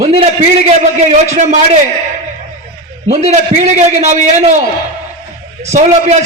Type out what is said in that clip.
ಮುಂದಿನ ಪೀಳಿಗೆ ಬಗ್ಗೆ ಯೋಚನೆ ಮಾಡಿ, ಮುಂದಿನ ಪೀಳಿಗೆಗೆ ನಾವು ಏನು ಸೌಲಭ್ಯ.